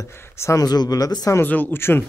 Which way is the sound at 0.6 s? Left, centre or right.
Left.